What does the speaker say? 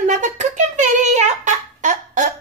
Another cooking video.